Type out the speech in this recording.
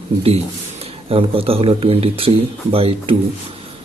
D. এখন কথা হলো 23 বাই 2।